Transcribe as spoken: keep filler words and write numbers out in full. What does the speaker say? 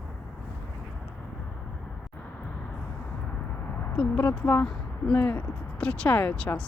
Тут братва не втрачає час.